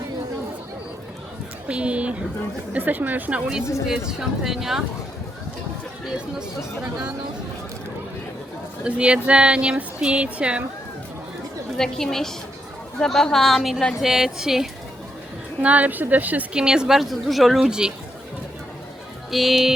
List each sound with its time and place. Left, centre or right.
1.6 s a woman's voice: centre
3.8 s a woman's voice: centre
8.8 s speech: centre
11.8 s a woman's voice: centre
15.6 s speech: right
16.6 s a woman's voice: centre
19.3 s a woman's voice: centre